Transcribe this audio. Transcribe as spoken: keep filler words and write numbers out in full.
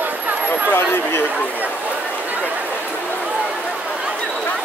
ऊपर आ जाइए भैया एक मिनट।